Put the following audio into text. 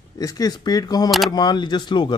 इसकी स्पीड को हम अगर मान लीजिए स्लो कर।